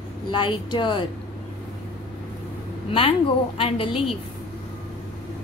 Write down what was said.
Lighter. Mango and a leaf.